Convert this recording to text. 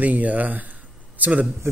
Some of the